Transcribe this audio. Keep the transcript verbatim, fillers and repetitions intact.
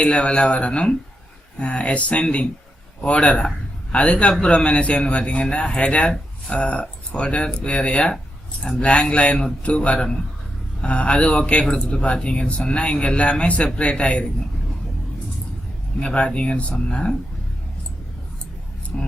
லெவலாக வரணும், அசெண்டிங் ஆர்டராக. அதுக்கப்புறம் என்ன செய்யணும் பார்த்தீங்கன்னா, ஹெடர் ஃபுட்டர் வேறையா பிளாங்க் லைன் விட்டு வரணும். அது ஓகே கொடுத்துட்டு பார்த்தீங்கன்னு சொன்னால் இங்கே எல்லாமே செப்பரேட் ஆகிருக்கும். இங்கே பார்த்தீங்கன்னு சொன்னால்.